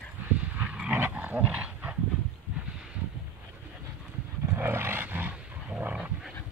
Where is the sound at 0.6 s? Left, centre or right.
Centre.